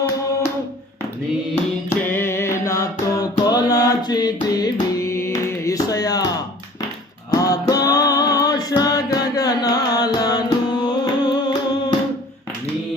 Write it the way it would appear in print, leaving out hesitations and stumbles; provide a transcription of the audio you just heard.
నీ చేలతో కొలచితివి. యేసయ్యా, ఆకాశ గగనాలను నీ.